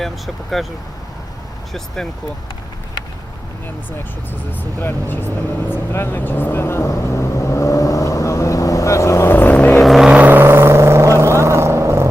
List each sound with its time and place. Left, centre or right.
0.6 s speech: centre
4.5 s vehicle: left
9.8 s vehicle: centre
10.1 s vehicle: right